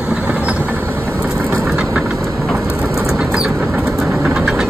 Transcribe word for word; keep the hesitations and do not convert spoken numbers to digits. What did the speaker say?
(no speech)